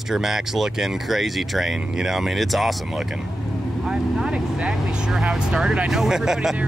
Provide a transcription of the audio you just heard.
Max looking crazy train. You know, I mean, it's awesome looking. I'm not exactly sure how it started. I know everybody there.